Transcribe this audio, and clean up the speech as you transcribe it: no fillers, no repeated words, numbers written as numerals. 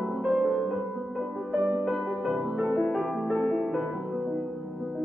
(no speech)